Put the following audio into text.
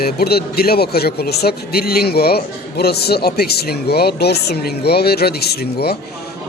Burada dile bakacak olursak dil lingua, burası apex lingua, dorsum lingua ve radix lingua.